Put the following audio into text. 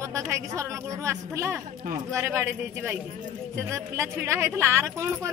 ମଦ ଖାଇକି ଶରଣକୂଳରୁ ଆସୁଥିଲା, ଦୁଆରେ ବାଡେଇ ଦେଇଛି ବାଇକ୍। ସେ ତ ପିଲା ଛିଡା ହେଇଥିଲା, ଆର କଣ।